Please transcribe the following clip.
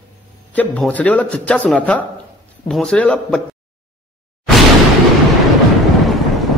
क्या भोसड़े वाला चच्चा सुना था, भोसड़े वाला।